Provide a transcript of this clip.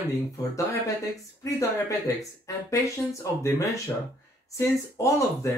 For diabetics, prediabetics, and patients of dementia, since all of them